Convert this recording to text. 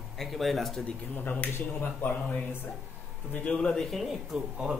একেবারে লাস্টের দিকে মোটামুটি সিংহভাগ পড়ানো হয়ে গেছে। তো ভিডিওগুলো দেখে নিয়ে একটু কভার।